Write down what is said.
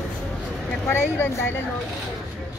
Ekkore iren daile loi.